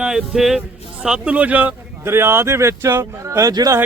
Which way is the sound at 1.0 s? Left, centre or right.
Centre.